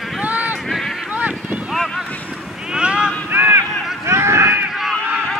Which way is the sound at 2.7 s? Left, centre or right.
Centre.